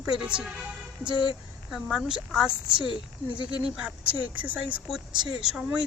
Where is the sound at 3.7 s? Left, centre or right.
Centre.